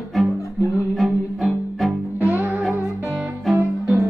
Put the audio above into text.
(no speech)